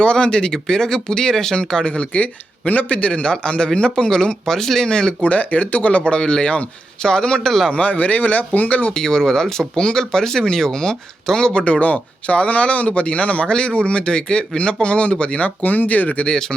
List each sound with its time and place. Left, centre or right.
0.0 s speech: left
1.8 s speech: left
5.2 s speech: left
7.7 s speech: left
8.9 s speech: centre
11.6 s speech: left
16.3 s speech: left